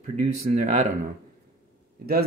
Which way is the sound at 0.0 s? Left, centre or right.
Right.